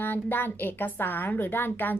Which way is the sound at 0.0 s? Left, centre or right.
Left.